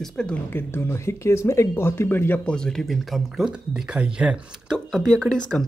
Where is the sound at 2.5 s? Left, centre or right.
Centre.